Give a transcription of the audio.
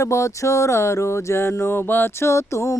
বছর আরো যেন বাঁচো তুমি।